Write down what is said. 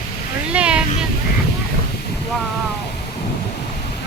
ಒಳ್ಳೆ. ವಾವ್.